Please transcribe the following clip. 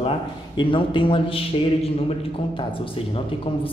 Ele não tem uma lixeira de número de contatos, ou seja, não tem como você